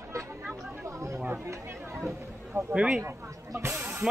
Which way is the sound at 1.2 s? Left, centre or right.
Right.